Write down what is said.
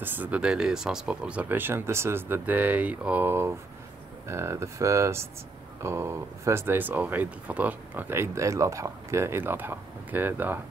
This is the daily sunspot observation. This is the day of the first days of Eid al-Fitr. Okay, Eid al-Adha. Okay, Eid al-Adha. Okay, the